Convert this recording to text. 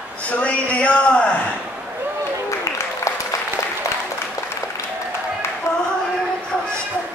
Celine Dion. Fire across the